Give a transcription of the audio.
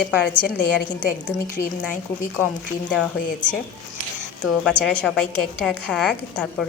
পারছেন লেয়ারে কিন্তু একদমই ক্রিম নাই, খুবই কম ক্রিম দেওয়া হয়েছে। তো বাচ্চারা সবাই কেকটা খাক, তারপর।